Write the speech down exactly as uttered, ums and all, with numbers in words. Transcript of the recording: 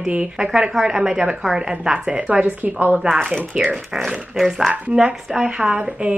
D, my credit card, and my debit card, and that's it. So I just keep all of that in here, and there's that. Next, I have a